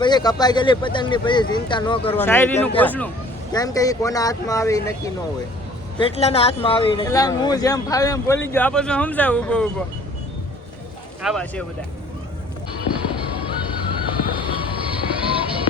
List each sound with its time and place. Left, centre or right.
0.0 s speech: centre
11.2 s speech: centre
14.0 s vehicle: centre
14.7 s vehicle: centre